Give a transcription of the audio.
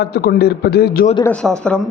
பார்த்து கொண்டிருப்பது ஜோதிட சாஸ்திரம்.